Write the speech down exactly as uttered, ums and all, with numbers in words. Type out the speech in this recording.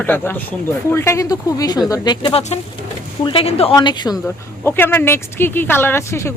টাকা। কত সুন্দর একটা। ফুলটা কিন্তু খুবই সুন্দর, দেখতে পাচ্ছেন ফুলটা কিন্তু অনেক সুন্দর। ওকে, আমরা নেক্সট কি কি কালার আছে সেগুলো।